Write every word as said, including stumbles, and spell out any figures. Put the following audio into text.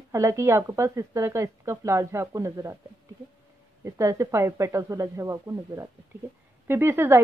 हालांकि ये आपके पास इस तरह का इसका फ्लावर जो है आपको नज़र आता है, ठीक है। इस तरह से फाइव पेटल्स वाला जो है वो आपको नज़र आता है, ठीक है। फिर भी इसे।